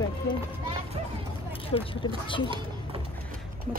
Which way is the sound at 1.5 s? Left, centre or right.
Left.